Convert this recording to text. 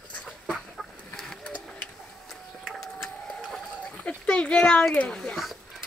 Estoy grande.